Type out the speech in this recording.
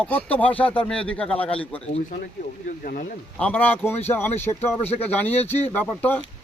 অকথ্য ভাষায় তার মেয়েদিকে গালাগালি করে। কমিশনে কি অভিযোগ জানালেন? আমরা কমিশন, আমি সেক্টর অফিসকে জানিয়েছি ব্যাপারটা।